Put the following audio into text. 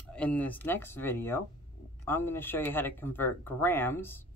In this next video, I'm going to show you how to convert grams.